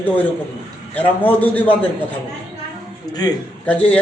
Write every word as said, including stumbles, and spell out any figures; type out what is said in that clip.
ওইরকম না, এরা মওদুদীবাদের কথা বলে। জি। কাজে।